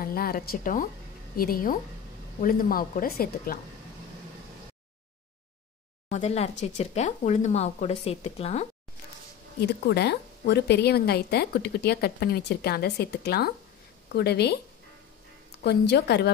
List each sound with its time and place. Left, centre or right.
0.0 s a woman's voice: left
6.0 s speech: left
9.6 s a woman's voice: left
15.6 s a woman's voice: left